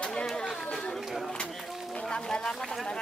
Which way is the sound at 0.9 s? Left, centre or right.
Centre.